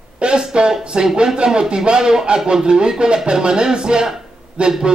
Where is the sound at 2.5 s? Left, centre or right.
Right.